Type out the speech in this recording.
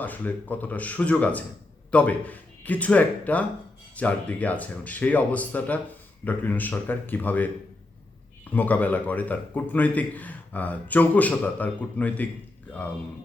আসলে কতটা সুযোগ আছে। তবে কিছু একটা চারদিকে আছে। এখন সেই অবস্থাটা ডক্টর ইউনূস সরকার কিভাবে মোকাবেলা করে, তার কূটনৈতিক চৌকসতা, তার কূটনৈতিক